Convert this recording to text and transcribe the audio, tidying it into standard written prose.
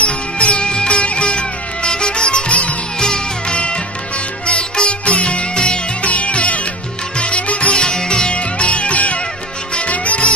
(no speech)